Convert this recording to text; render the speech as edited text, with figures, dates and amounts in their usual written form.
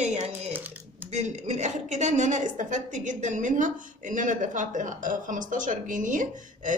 يعني من الآخر كده ان أنا استفدت جدا منها، ان أنا دفعت 15 جنيه.